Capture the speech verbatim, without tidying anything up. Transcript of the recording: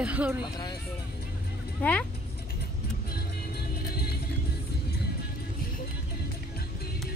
¿Eh?